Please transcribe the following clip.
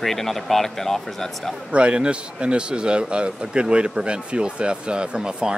Create another product that offers that stuff. Right, and this is a good way to prevent fuel theft from a farm.